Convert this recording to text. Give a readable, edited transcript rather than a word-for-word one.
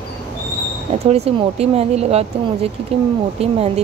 मैं थोड़ी सी मोटी मेहंदी लगाती हूँ मुझे, क्योंकि मोटी मेहंदी।